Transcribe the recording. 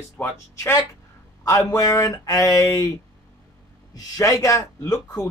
Wristwatch check. I'm wearing a Jaeger LeCoultre.